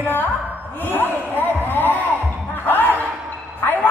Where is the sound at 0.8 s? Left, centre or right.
Left.